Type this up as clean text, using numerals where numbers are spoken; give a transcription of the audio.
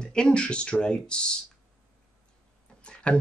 Interest rates. And